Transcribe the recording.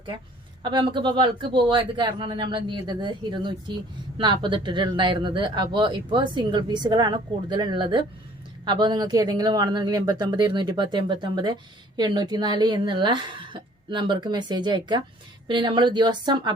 Okay, അപ്പോൾ നമുക്കിപ്പോൾ bulk പോവായത് കാരണമാണ് നമ്മൾ എന്ത് ചെയ്തത്, 240 ഇട്ടിട്ടുണ്ടായിരുന്നത്. അപ്പോൾ ഇപ്പോൾ സിംഗിൾ പീസുകളാണ് കൂടുതലുള്ളത്. അപ്പോൾ നിങ്ങൾക്ക് ഏതെങ്കിലും വേണമെന്നുണ്ടെങ്കിൽ 89 210 89 804 എന്നുള്ള നമ്പർക്ക് മെസ്സേജ് അയക്കാം. പിന്നെ നമ്മൾ ദിവസം.